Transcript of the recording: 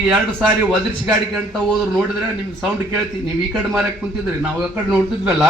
ಎರಡು ಸಾರಿ ಒದರಿಸಿ ಗಾಡಿ ಅಂತ ಹೋದ್ರು ನೋಡಿದ್ರೆ ನಿಮ್ಗೆ ಸೌಂಡ್ ಕೇಳ್ತಿ. ನೀವು ಈ ಕಡೆ ಮಾರಕ್ಕೆ ಕುಂತಿದ್ರಿ, ನಾವು ಆ ಕಡೆ ನೋಡ್ತಿದ್ವಲ್ಲ.